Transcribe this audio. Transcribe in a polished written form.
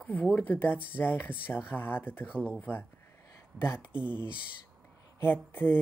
Woorden dat zij gezegd hadden te geloven. Dat is het.